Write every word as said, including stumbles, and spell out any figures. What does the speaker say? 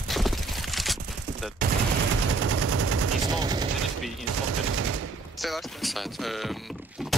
Dead. In smoke, ten H P, in smoke, ten H P. Stay last. Side. Um,